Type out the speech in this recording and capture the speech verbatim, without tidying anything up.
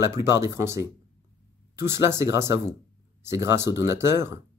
La plupart des Français. Tout cela, c'est grâce à vous. C'est grâce aux donateurs.